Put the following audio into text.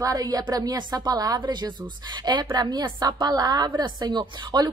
Aí, é para mim essa palavra, Jesus. É para mim essa palavra, Senhor. Olha.